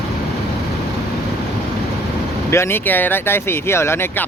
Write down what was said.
เดือนนี้แกได้4เที่ยวแล้วเนี่ยกลับ